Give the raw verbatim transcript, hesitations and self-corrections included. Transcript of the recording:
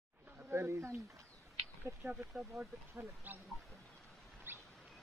आता नहीं। कच्चा पत्ता बहुत अच्छा लगता है।